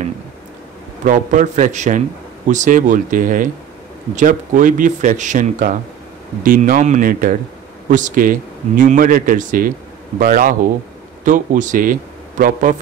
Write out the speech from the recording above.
Proper fraction उसे बोलते हैं जब कोई भी फ्रैक्शन का डिनोमिनेटर उसके न्यूमरेटर से बड़ा हो तो उसे प्रॉपर।